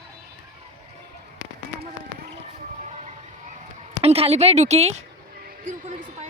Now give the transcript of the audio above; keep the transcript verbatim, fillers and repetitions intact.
আমি খালি পায়ে ঢুকি। কোনো কিছু।